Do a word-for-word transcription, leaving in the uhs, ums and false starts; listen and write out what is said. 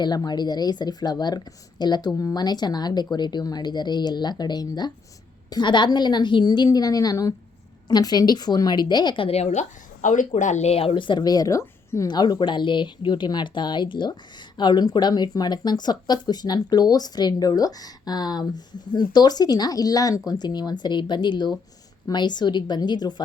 ಎಲ್ಲ ಮಾಡಿದ್ದಾರೆ. ಈ ಸರಿ ಫ್ಲವರ್ ಎಲ್ಲ ತುಂಬಾ ಚೆನ್ನಾಗಿ ಡೆಕೋರೇಟಿವ್ ಮಾಡಿದ್ದಾರೆ ಎಲ್ಲ ಕಡೆಯಿಂದ. ಅದಾದಮೇಲೆ ನಾನು ಹಿಂದಿನ ದಿನವೇ ನಾನು ನನ್ನ ಫ್ರೆಂಡಿಗೆ ಫೋನ್ ಮಾಡಿದ್ದೆ. ಯಾಕಂದರೆ ಅವಳು ಅವಳಿಗೆ ಕೂಡ ಅಲ್ಲೇ, ಅವಳು ಸರ್ವೇಯರು, ಅವಳು ಕೂಡ ಅಲ್ಲೇ ಡ್ಯೂಟಿ ಮಾಡ್ತಾ ಇದ್ಲು. ಅವಳನ್ನು ಕೂಡ ಮೀಟ್ ಮಾಡೋಕ್ಕೆ ನಂಗೆ ಸಖತ್ತು ಖುಷಿ. ನನ್ನ ಕ್ಲೋಸ್ ಫ್ರೆಂಡ್ ಅವಳು. ತೋರಿಸಿದ್ದೀನ ಇಲ್ಲ ಅಂದ್ಕೊತೀನಿ. ಒಂದು ಸರಿ ಬಂದಿದ್ಲು, ಮೈಸೂರಿಗೆ ಬಂದಿದ್ದರು.